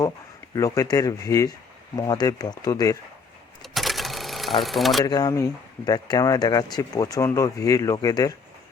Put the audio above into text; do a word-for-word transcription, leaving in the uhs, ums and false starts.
লোকেদের ভিড়, মহাদেব ভক্তদের। আর তোমাদেরকে আমি ব্যাক ক্যামেরায় দেখাচ্ছি, প্রচণ্ড ভিড় লোকেদের।